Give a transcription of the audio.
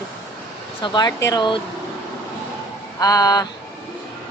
Sa Barte Road.